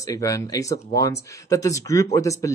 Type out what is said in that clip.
Even Ace of Wands, that this group or this